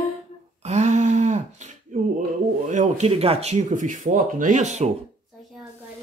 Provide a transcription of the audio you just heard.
Ah, é aquele gatinho que eu fiz foto, não é isso? Só que agora.